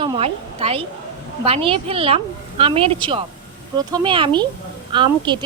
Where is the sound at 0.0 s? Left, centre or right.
Centre.